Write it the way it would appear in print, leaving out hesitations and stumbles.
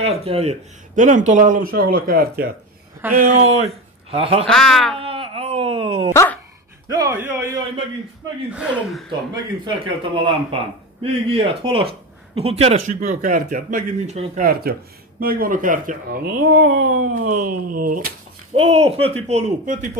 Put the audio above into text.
Kártyáért, de nem találom sehol a kártyát. Jaj! Ha, ha, ha, oh. Jaj, jaj, jaj, megint hol aludtam, megint felkeltem a lámpán. Még ilyet, hol keressük meg a kártyát, megint nincs meg a kártya. Megvan a kártya. Ó, Pöti Polu, Pöti.